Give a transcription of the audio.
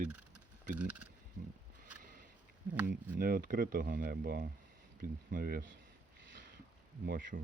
Під, ну, не відкритого неба, а під навіс. Бачу.